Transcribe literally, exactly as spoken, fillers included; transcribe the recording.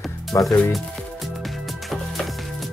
Battery.